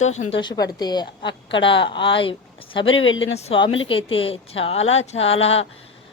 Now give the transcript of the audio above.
సంతోషపడితే అక్కడ ఆ శబరి వెళ్ళిన స్వాములకైతే చాలా చాలా.